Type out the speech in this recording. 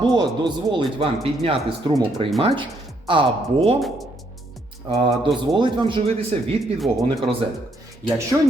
Або дозволить вам підняти струмоприймач, або дозволить вам живитися від підвогонних розеток. Якщо